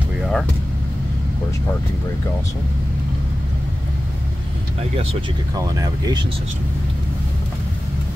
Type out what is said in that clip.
We are. Of course, parking brake also. I guess what you could call a navigation system.